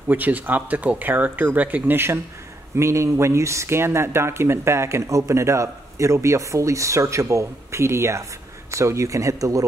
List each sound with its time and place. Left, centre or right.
0.1 s speech: right
2.8 s speech: right